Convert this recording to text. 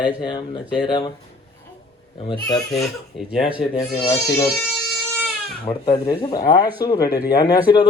છે આમના ચહેરામાં. અમારી સાથે એ જ્યાં છે ત્યાંથી આશીર્વાદ મળતા જ રહે છે. પણ આ શું રડે રહી? આને આશીર્વાદ.